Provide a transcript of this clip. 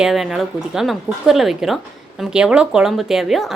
தேவையான அளவுக்கு ஊற்றிக்கலாம். நம்ம குக்கரில் வைக்கிறோம், நமக்கு எவ்வளோ குழம்பு தேவையோ.